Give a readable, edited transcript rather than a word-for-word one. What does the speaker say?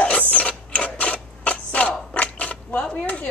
So, what we are